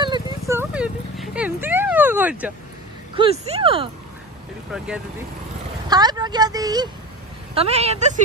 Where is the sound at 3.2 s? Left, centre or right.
Centre.